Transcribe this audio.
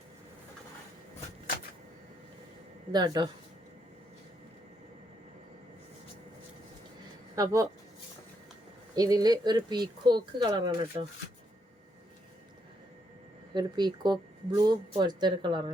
ഇതാട്ടോ. അപ്പോൾ ഇതിൽ ഒരു പീക്കോക്ക് കളറാണ് കേട്ടോ. ഒരു പീക്കോക്ക് ബ്ലൂ പോലത്തെ ഒരു കളറാണ്.